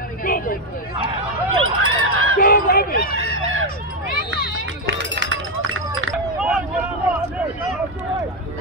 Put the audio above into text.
Go, Go, Robin!